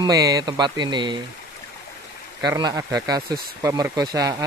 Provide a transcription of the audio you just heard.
Rame tempat ini karena ada kasus pemerkosaan.